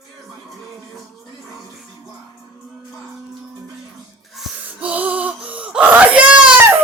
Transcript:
Hayır!